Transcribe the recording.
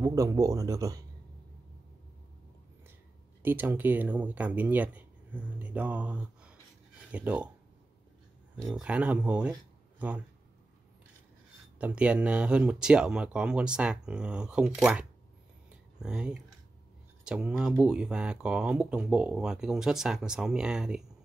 Búc đồng bộ là được rồi. Tít trong kia nó có một cái cảm biến nhiệt này, để đo nhiệt độ. Khá là hầm hố đấy, ngon. Tầm tiền hơn 1 triệu mà có một con sạc không quạt. Đấy, chống bụi và có búc đồng bộ và cái công suất sạc là 60A thì.